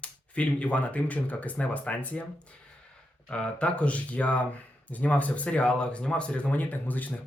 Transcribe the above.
Фільм Івана Тимченка "Киснева станція". Також я знімався в серіалах, знімався в різноманітних музичних